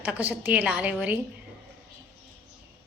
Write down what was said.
आता कसं तेल आले वरी.